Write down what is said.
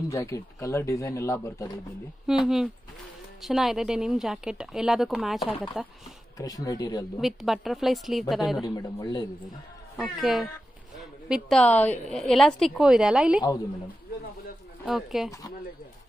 Jacket colour design ಎಲ್ಲ ಬರ್ತದೆ ಇದರಲ್ಲಿ. ಹ್ಞೂ ಹ್ಞೂ ಚೆನ್ನಾಗಿದೆ ಡೆನಿಮ್ ಜಾಕೆಟ್, ಎಲ್ಲದಕ್ಕೂ ಮ್ಯಾಚ್ ಆಗುತ್ತೆ. Crush material. With butterfly sleeve ತರ ಇದೆ. ನೋಡಿ ಮೇಡಮ್, ಒಳ್ಳೇದಿದೆ. Okay, with elastic ಇದೆ ಅಲ್ಲ ಇಲ್ಲಿ? ಹೌದು ಮೇಡಮ್. ಓಕೆ.